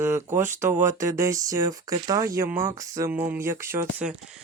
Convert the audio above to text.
Коштувати десь в Китаї максимум, якщо це.